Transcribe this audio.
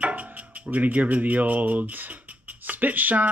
We're gonna give her the old spit shine.